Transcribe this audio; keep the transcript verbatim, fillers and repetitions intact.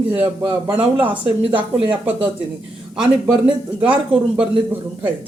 घे ब- बनवलं असं मी दाखवलं ह्या पद्धतीने आणि बरणीत गार करून बरणीत भरून ठेवायचं.